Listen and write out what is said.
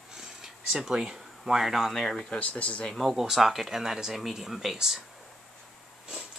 Simply wired on there because this is a mogul socket and that is a medium base.